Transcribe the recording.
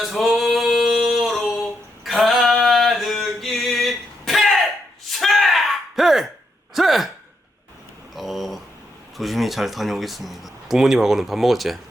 서로 가는 길. 조심히 잘 다녀오겠습니다. 부모님하고는 밥 먹었지?